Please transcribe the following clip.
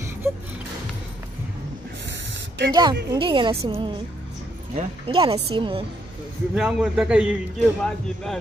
Ingia na simu. Eh? Ingia na simu. Simu yangu nataka iingie maji ndani.